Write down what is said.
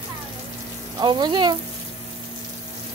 Over there.